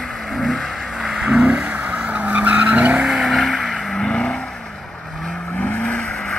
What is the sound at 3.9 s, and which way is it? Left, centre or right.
Vehicle, centre.